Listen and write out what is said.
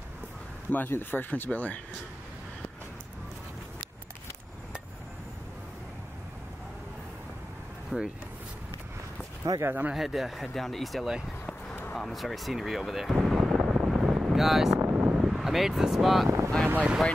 Reminds me of the Fresh Prince of Bel-Air. Crazy. Alright guys, I'm gonna head down to East LA. It's very scenery over there. Guys, I made it to the spot. I am like right